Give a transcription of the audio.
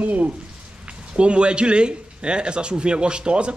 Como é de lei, né? Essa chuvinha gostosa.